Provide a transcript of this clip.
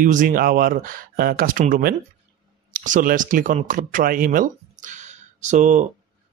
Using our custom domain. So let's click on try email. So